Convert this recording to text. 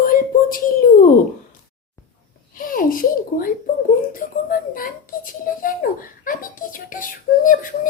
গল্প ছিল। হ্যাঁ, সেই গল্প গ্রন্থগুলোর নাম কি ছিল জানো? আমি কিছুটা শুনে শুনে।